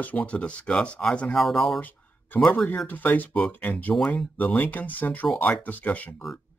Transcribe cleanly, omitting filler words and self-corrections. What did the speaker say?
Just want to discuss Eisenhower dollars? Come over here to Facebook and join the Lincoln Central Ike Discussion Group.